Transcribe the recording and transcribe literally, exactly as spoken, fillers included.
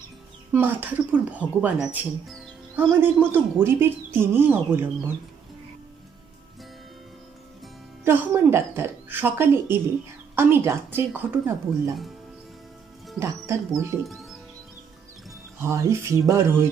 মাথার উপর ভগবান আছেন, আমাদের মতো গরিবের তিনিই অবলম্বন। রহমান ডাক্তার সকালে এলে আমি রাত্রের ঘটনা বললাম। ডাক্তার বললেন, হাই ফিভার হয়েছে।